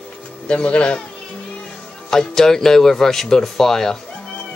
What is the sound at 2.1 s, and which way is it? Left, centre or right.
Speech, centre.